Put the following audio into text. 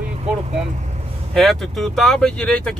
E couro come. Reto Ituiutaba e direita aqui.